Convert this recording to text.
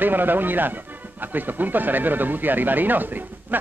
Arrivano da ogni lato. A questo punto sarebbero dovuti arrivare i nostri, ma